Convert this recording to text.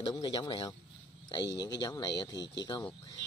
Đúng cái giống này không? Tại vì những cái giống này thì chỉ có một.